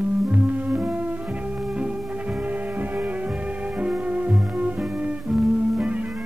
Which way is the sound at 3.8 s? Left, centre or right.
Centre.